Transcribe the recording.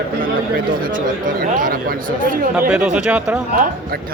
90274 18580। 90274।